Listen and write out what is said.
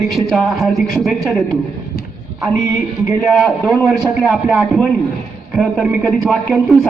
परीक्षेच्या हार्दिक शुभेच्छा देतो. आणि गेल्या 2 वर्षातल्या आपल्या आठवणी खरं तर मी कधीच वाक्यांतून.